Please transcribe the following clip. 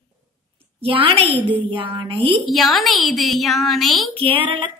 யானை இது யானை. யானை இது யானை. கேரள.